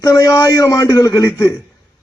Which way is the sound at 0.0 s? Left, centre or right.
Left.